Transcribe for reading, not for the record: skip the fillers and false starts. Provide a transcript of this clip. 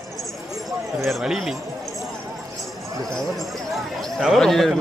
வேறு வழி இல்லைங்க. இந்த டவர்.